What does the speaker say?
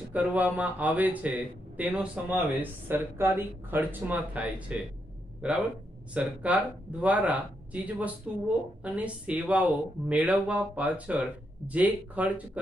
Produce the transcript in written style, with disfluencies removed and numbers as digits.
કરવામાં આવે છે તેનો સમાવેશ સરકારી ખર્ચમાં થાય છે, બરાબર? સરકાર દ્વારા ચીજવસ્તુઓ અને સેવાઓ મેળવવા પાછળ જે ખર્ચ.